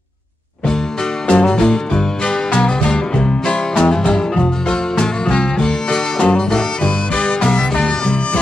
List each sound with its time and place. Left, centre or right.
1.2 s music: left